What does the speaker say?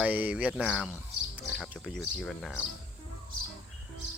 เวียดนามนะครับ จะไปอยู่ที่เวียดนาม